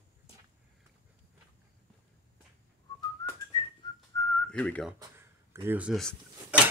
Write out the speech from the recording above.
Here we go. Here's this.